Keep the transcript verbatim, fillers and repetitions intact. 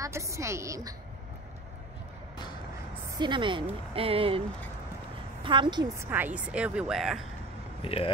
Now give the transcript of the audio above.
Not the same. Cinnamon and pumpkin spice everywhere. Yeah.